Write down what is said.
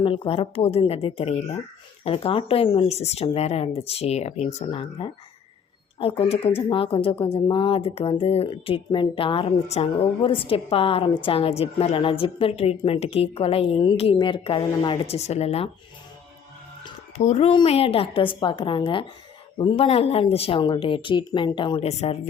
அனிமலுக்கு வரப்போகுதுங்கிறதே தெரியல. அதுக்கு auto immune system வேறு இருந்துச்சு அப்படின்னு சொன்னாங்க. அது கொஞ்சம் கொஞ்சமாக கொஞ்சம் கொஞ்சமாக அதுக்கு வந்து ட்ரீட்மெண்ட் ஆரம்பித்தாங்க. ஒவ்வொரு ஸ்டெப்பாக ஆரம்பித்தாங்க ஜிப்மரில். ஆனால் ஜிப்மர் ட்ரீட்மெண்ட்டுக்கு ஈக்குவலாக எங்கேயுமே இருக்காது, நம்ம அடித்து சொல்லலாம். பொறுமையாக டாக்டர்ஸ் பார்க்குறாங்க. ரொம்ப நல்லா இருந்துச்சு அவங்களுடைய ட்ரீட்மெண்ட், அவங்களுடைய சர்வீஸ்.